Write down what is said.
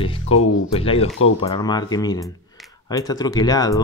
Scope, Slidescope para armar, que miren. Ahí está troquelado.